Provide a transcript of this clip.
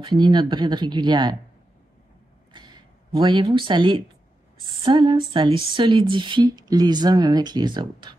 On finit notre bride régulière. Voyez-vous, ça les solidifie les uns avec les autres.